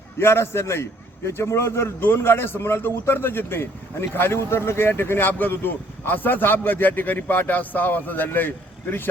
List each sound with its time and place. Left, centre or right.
0.2 s a man's voice: left